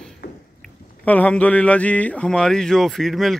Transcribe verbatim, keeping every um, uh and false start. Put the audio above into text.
अल्हम्दुलिल्लाह जी, हमारी जो फीड मिल।